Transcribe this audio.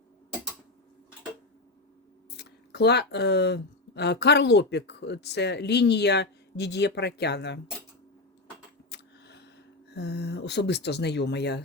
Карлопік — це лінія Дід'є Паракяна. Особисто знайома я.